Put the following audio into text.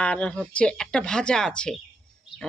আর হচ্ছে একটা ভাজা আছে।